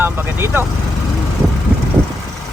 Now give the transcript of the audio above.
Ang baga dito.